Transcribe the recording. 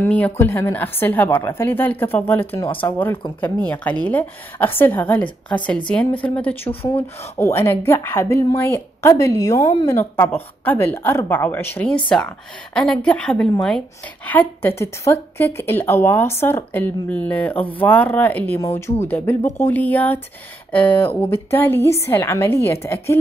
الكمية كلها من أغسلها برا، فلذلك فضلت أنه أصور لكم كمية قليلة. أغسلها غسل زين مثل ما تشوفون، وأنقعها بالمي قبل يوم من الطبخ، قبل 24 ساعة أنقعها بالمي حتى تتفكك الأواصر الضارة اللي موجودة بالبقوليات، وبالتالي يسهل عملية أكل.